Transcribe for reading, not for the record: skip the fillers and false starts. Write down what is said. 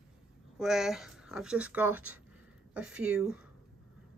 where I've just got a few